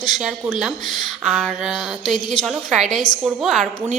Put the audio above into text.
Share করলাম। আর তো এদিকে চলো ফ্রাইড রাইস করবো আর পনির।